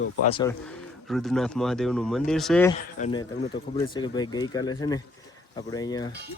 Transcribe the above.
પાછળ રુદ્રનાથ મહાદેવનું મંદિર છે અને તમને તો ખબર જ છે કે ભાઈ ગઈકાલે છે ને આપણે અહીંયા.